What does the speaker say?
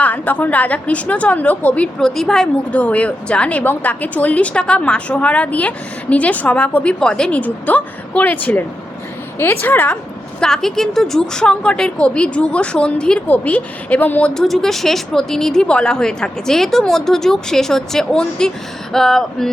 পান, তখন রাজা কৃষ্ণচন্দ্র কবির প্রতিভায় মুগ্ধ হয়ে যান এবং তাকে 40 টাকা মাসোহারা দিয়ে নিজের সভাকবি পদে নিযুক্ত করেছিলেন। এছাড়া তাকে কিন্তু যুগ সংকটের কবি, যুগ সন্ধির কবি এবং মধ্যযুগের শেষ প্রতিনিধি বলা হয়ে থাকে। যেহেতু মধ্যযুগ শেষ হচ্ছে, অন্তিম।